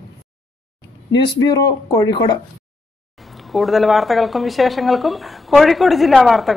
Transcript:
News bureau, Kozhikode. കൂടുതൽ വാർത്തകൾക്കും വിശേഷങ്ങൾക്കും കോഴിക്കോട് ജില്ലാ വാർത്തകൾ.